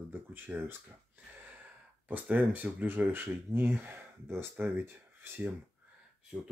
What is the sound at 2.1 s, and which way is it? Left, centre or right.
Speech, right.